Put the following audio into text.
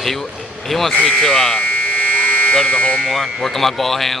He wants me to go to the hole more, work on my ball handling.